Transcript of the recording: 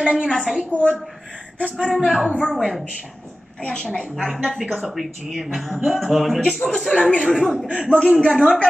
Lang yung nasa likod. Tapos parang na-overwhelm siya. Kaya siya naiyak. Ah, not because of Regine. Oh, Diyos ko, gusto lang niya maging ganon.